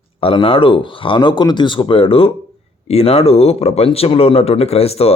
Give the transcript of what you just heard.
అలనాడు హానోకును తీసుకుపోయాడు. ఈనాడు ప్రపంచంలో ఉన్నటువంటి క్రైస్తవ